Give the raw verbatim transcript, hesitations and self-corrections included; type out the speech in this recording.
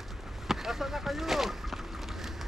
Nasaan na kayo?